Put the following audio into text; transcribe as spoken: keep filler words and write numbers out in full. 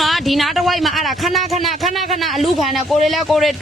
ဒီနားတစ်ဝိုက်မှာအဲ့ဒါခဏခဏခဏခဏအလူခံနဲ့ကိုရီလဲကိုရီ။